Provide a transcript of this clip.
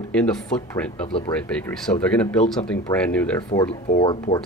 In the footprint of La Brea Bakery. So they're going to build something brand new there for Poor.